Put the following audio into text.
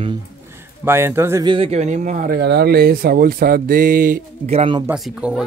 Vaya, entonces fíjese que venimos a regalarle esa bolsa de granos básicos.